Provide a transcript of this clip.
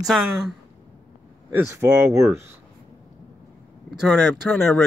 Time, it's far worse. Turn that.